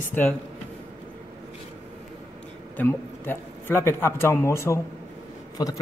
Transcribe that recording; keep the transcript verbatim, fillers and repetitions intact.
The, the, the flatbed up-down motor for the.